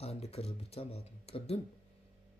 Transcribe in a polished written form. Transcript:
አንድ ክር ብቻ ማለት ነው። ቅድም።